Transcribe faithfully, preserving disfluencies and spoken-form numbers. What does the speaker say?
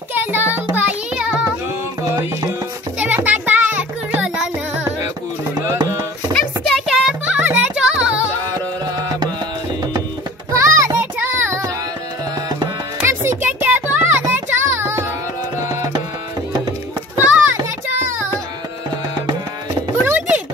K ló ń bọ̀ yìí o. Ló ń bọ̀ yìí o. Tẹ̀wé tàgbà ẹ kúrò lọ́nà. Ẹ kúrò lọ́nà. M C K K bọ́ọ̀lẹ̀ jọ. Ṣàrọ̀rà máa rìn. Bọ́ọ̀lẹ̀ jọ. Ṣàrọ̀rà máa rìn. M C K K bọ́ọ̀lẹ̀ jọ. Ṣàrọ̀rà máa rìn. Bọ́ọ̀lẹ̀ jọ. Ṣàrọ̀rà máa rìn. Burundi.